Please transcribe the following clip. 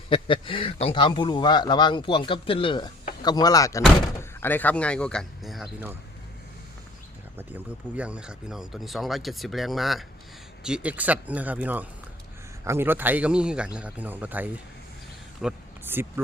ต้องถามผู้รู้ว่าระหว่างพ่วงกับเทรลเลอร์กับหัวลากกันอะไรครับง่ายกว่ากันนะครับพี่น้อง นะครับมาเตรียมเพื่อผู้เวียงนะครับพี่น้องตัวนี้ 270 แรงม้า GXZ นะครับพี่น้อง เอามีรถไถก็มีคือกันนะครับพี่น้องรถไถ รถ10